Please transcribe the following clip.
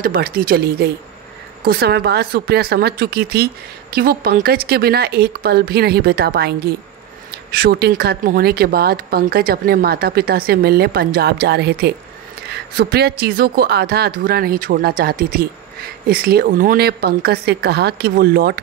बढ़ती चली गई। कुछ समय बाद सुप्रिया समझ चुकी थी कि वो पंकज के बिना एक पल भी नहीं बिता पाएंगी। शूटिंग खत्म होने के बाद पंकज अपने माता पिता से मिलने पंजाब जा रहे थे। सुप्रिया चीज़ों को आधा अधूरा नहीं छोड़ना चाहती थी, इसलिए उन्होंने पंकज से कहा कि वो लौट।